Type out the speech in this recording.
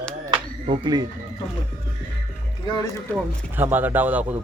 हुकली. हा माझा डाव दाखवतो.